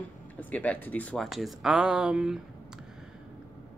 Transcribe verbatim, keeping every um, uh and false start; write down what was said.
Let's get back to these swatches. Um,